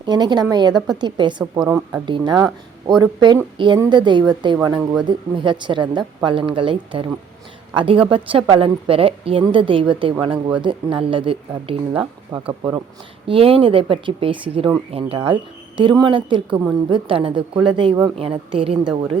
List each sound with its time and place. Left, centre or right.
0.0 s a woman's voice: centre